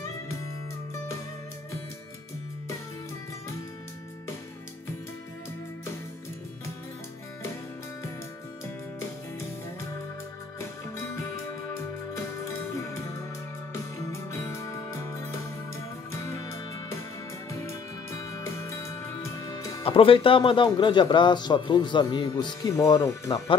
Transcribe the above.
Aproveitar e mandar um grande abraço a todos os amigos que moram na Paraíba.